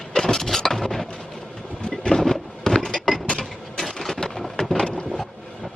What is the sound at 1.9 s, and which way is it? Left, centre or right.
Boat, centre.